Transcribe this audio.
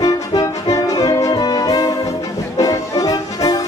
(no speech)